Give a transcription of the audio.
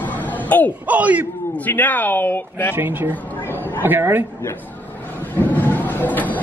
Oh! Oh, you... See now. Change here. Okay, ready? Yes.